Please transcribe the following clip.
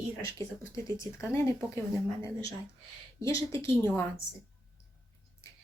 Іграшки, запустити ці тканини, поки вони в мене лежать. Є ще такі нюанси.